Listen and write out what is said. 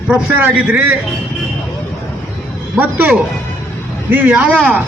professor ಆಗಿದ್ರಿ ಮತ್ತು ನೀವು ಯಾವ